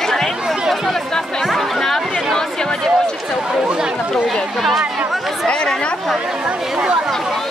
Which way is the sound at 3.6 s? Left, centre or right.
Right.